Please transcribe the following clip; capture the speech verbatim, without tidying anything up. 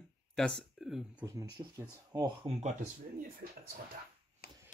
Das, äh, wo ist mein Stift jetzt? Och, um Gottes Willen, hier fällt alles runter.